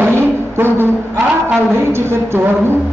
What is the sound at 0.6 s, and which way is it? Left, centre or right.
A woman's voice, right.